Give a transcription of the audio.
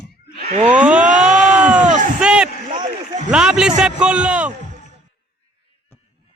ও save, lovely save করলো।